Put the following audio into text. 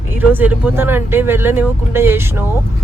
ఈరోజు వెళ్ళిపోతానంటే వెళ్ళనివ్వకుండా చేసినావు.